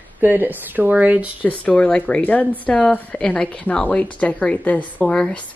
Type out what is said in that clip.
Good storage to store like Rae Dunn stuff, and I cannot wait to decorate this for